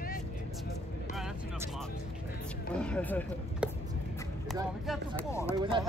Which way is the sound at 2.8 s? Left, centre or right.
Centre.